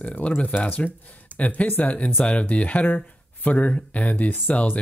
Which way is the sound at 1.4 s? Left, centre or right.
Left.